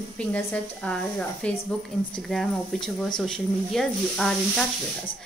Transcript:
Ping us at our Facebook, Instagram, or whichever social medias you are in touch with us.